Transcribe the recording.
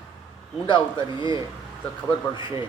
ઊંડા ઉતરીએ તો ખબર પડશે.